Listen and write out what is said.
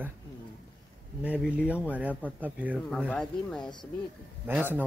मैं भी लिया हूँ हरा पत्ता फिर अपने। नवा दी भैंस भी। भैंस।